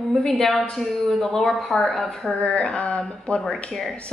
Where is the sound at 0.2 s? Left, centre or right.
Centre.